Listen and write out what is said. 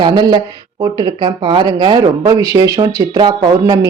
சேனலில் போட்டிருக்கேன், பாருங்கள். ரொம்ப விசேஷம் சித்ரா பௌர்ணமி.